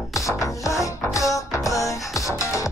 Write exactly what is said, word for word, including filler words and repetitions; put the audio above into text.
Like a blind.